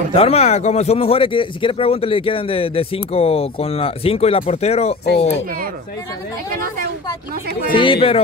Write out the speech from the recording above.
Norma, como son mejores, que si quiere pregúntale si quieren de 5 con la 5 y la portero o... Es que no se juega. Sí, pero...